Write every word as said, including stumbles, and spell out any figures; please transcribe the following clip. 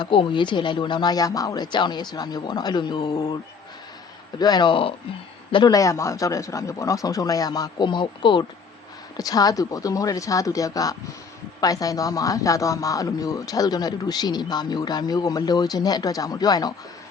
ကိုယ်မရွေးချယ်လိုက်လို့နောင်တရမှာကိုလည်းကြောက်နေရဆိုတာမျိုးပေါ့နော်အဲ့လိုမျိုးပြောရင်တော့လက်လွတ်လိုက်ရမှာကြောက်တယ်ဆိုတာမျိုးပေါ့နော်ဆုံးရှုံးလိုက်ရမှာကိုမဟုတ်ကိုတခြားသူပေါ့သူမဟုတ်တဲ့တခြားသူတယောက်ကပိုင်ဆိုင်သွားမှာရသွားမှာအဲ့လိုမျိုးတခြားသူတယောက်နဲ့အတူတူရှိနေမှာမျိုးဒါမျိုးကိုမလိုချင်တဲ့အတွက်ကြောင့်မို့ပြောရင်တော့။